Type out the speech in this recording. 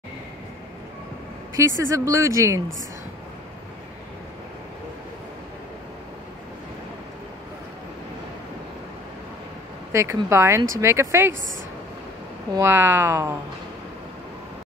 Pieces of blue jeans. They combine to make a face. Wow.